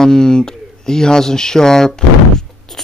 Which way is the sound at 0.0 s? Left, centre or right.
Centre.